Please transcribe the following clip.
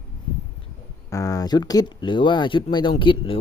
ชุดคิดหรือว่าชุดไม่ต้องคิดหรือ